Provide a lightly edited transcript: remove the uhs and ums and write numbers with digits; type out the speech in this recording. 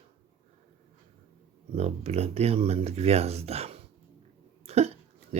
Dobra, diament, gwiazda.